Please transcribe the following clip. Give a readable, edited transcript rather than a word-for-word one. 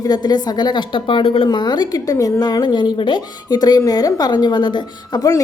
ജീവിതത്തിലെ സകല കഷ്ടപ്പാടുകളും മാറിക്കിട്ടും എന്നാണ് ഞാനിവിടെ ഇത്രയും നേരം പറഞ്ഞു വന്നത്. അപ്പോൾ.